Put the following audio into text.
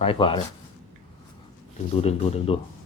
ซ้ายขวาเนี่ย ดึงดูดึงดูดึงดู